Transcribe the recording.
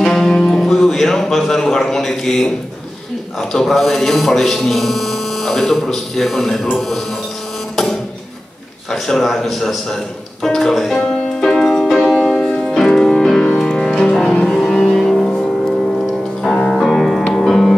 Kupuju jenom v bazaru harmoniky, a to právě jen falešný, aby to prostě jako nebylo poznat. Tak jsem rád, že jsme se zase potkali.